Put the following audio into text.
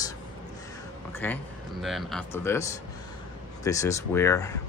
Okay, and then after this, this is where